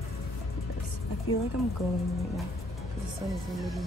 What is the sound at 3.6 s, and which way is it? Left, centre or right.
Speech, centre.